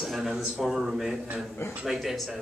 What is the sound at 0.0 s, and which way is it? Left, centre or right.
A man's voice, centre.